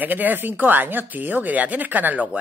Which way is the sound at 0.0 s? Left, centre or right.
Right.